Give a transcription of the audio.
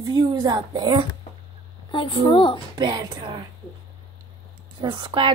Views out there. Like for better. Subscribe.